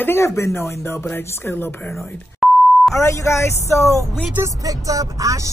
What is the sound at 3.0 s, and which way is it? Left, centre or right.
Speech, left.